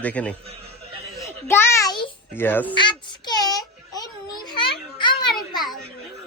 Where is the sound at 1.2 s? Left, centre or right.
Centre.